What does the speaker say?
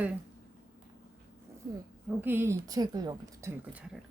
여기 이 책을 여기부터 읽을 차례로.